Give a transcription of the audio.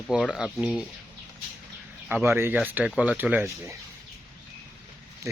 পর আপনি আবার এই গাছটায় কলা চলে আসবে।